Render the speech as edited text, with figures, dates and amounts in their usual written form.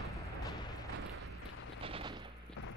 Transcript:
(no speech)